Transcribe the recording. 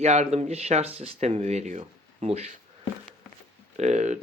Yardımcı şarj sistemi veriyormuş.